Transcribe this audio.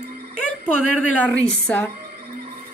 El poder de la risa.